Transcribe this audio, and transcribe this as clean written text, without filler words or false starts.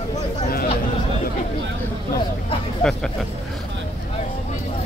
No, it's not looking good.